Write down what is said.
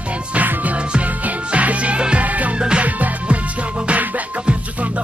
Pinch, listen, you're a chicken. She's the back on the laid back, wench going way back. A picture from the